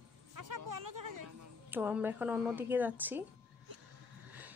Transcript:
তো আমরা এখন অন্যদিকে যাচ্ছি।